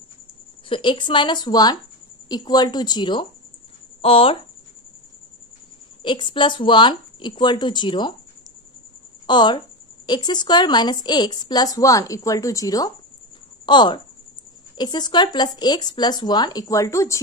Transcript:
So x minus 1 equal to 0 or x plus 1 equal to 0 or x square minus x plus 1 equal to 0 or x square plus x plus 1 equal to 0.